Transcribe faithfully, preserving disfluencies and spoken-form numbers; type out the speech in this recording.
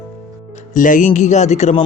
ലൈംഗികാതിക്രമം.